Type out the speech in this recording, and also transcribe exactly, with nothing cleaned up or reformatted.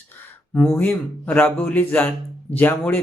मोहीम राबवली जा ज्यामुळे.